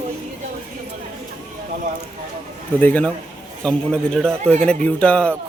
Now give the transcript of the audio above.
তো দেখে নাও সম্পূর্ণ ভিডিওটা। তো এখানে ভিউটা।